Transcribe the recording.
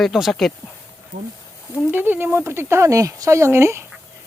Itong sakit. Kung dili nimo protektahan eh, sayang ini.